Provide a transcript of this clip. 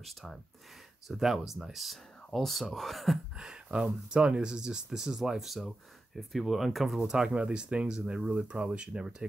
Time. So that was nice. Also, I'm telling you, this is life. So if people are uncomfortable talking about these things, then they really probably should never take